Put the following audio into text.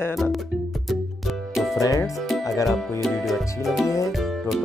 है ना। तो फ्रेंड्स, अगर आपको ये वीडियो अच्छी लगी है तो।